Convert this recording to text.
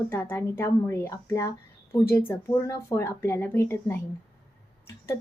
होतात आणि त्यामुळे आपल्या पूजेचं पूर्ण फळ आपल्याला भेटत नाही. तर.